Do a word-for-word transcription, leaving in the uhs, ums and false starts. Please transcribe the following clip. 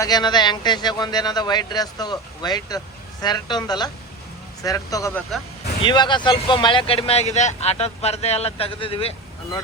ಏನದ ವೆಂಕಟೇಶಾಗ ಒಂದ್ ಏನದ ವೈಟ್ ಡ್ರೆಸ್ ತಗೋ, ವೈಟ್ ಶರ್ಟ್ ಒಂದಲ್ಲ, ಶರ್ಟ್ ತಗೋಬೇಕು. ಇವಾಗ ಸ್ವಲ್ಪ ಮಳೆ ಕಡಿಮೆ ಆಗಿದೆ. ಆಟೋದ ಪರ್ದೆ ಎಲ್ಲ ತೆಗೆದಿದ್ವಿ. ನೋಡಿ.